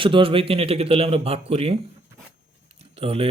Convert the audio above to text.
110/3 এটাকে তাহলে আমরা ভাগ করি, তাহলে।